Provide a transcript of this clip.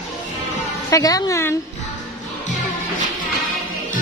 Pegangan.